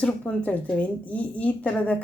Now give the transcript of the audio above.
ಅಂತ ಹೇಳ್ತೇವೆ. ಈ ಈ ಥರದ.